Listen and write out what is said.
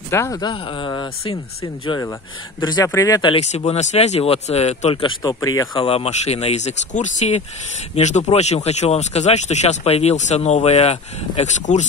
Да, сын Джоэла. Друзья, привет, Олег Сибо на связи. Вот только что приехала машина из экскурсии. Между прочим, хочу вам сказать, что сейчас появился новая экскурсия.